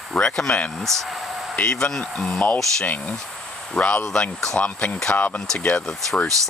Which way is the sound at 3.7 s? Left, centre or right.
Left.